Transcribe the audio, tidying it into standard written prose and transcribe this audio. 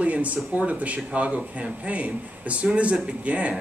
In support of the Chicago campaign, as soon as it began.